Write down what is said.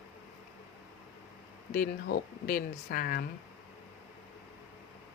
เด่น6เด่น3